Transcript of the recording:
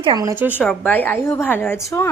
কেমন আছো সবাই? I hope ভালো আছো।